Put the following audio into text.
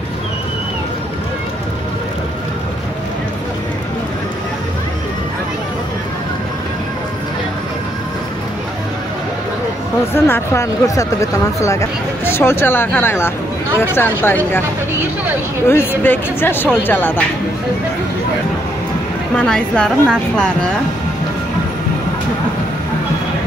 Hozir narxlarni ko'rsatib o'taman sizlarga. Sholchalarga qaranglar. Oyoqchani tagiga. O'zbekcha sholchalardan. Mana azizlarim narxlari.